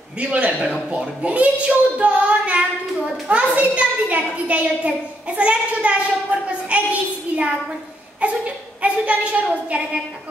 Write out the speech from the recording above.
Mi van ebben a parkban? Micsoda, nem tudod? Azt hittem, direkt idejöttél. Ez a legcsodásabb park az egész világon. Ez ugyanis a rossz gyerekeknek a